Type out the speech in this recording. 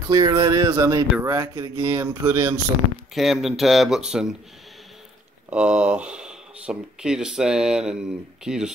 Clear that is. I need to rack it again, put in some Campden tablets and some Chitosan and